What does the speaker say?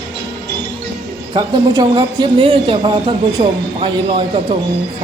ครับท่านผู้ชมครับคลิปนี้จะพาท่านผู้ชมไปลอยกระทง